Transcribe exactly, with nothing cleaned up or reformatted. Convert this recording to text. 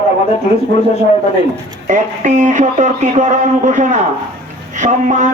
আমাদের টুরিস্ট পুলিশের সহায়তা নিন। একটি সতর্কীকরণ ঘোষণা। সম্মান।